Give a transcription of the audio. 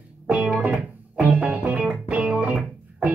(no speech)